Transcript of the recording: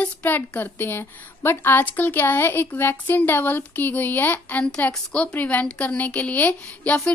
Spread करते हैं। But आजकल क्या है, एक वैक्सीन डेवलप की गई है एंथ्रेक्स को प्रिवेंट करने के लिए या फिर।